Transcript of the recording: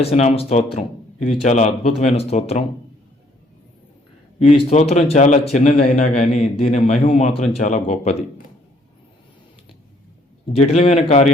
నామ స్తోత్రం. ఇది చాలా అద్భుతమైన స్తోత్రం. ఈ స్తోత్రం చాలా చిన్నది అయినా కానీ దీని మహిమ మాత్రం చాలా గొప్పది. జటిలమైన కార్యాలు.